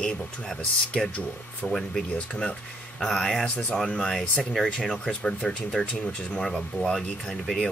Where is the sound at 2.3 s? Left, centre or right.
Left.